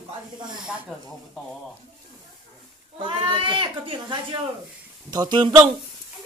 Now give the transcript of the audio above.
Thaum twg nplooj.